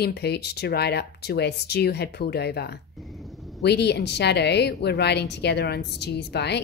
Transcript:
And Pooch to ride up to where Stu had pulled over. Weedy and Shadow were riding together on Stu's bike.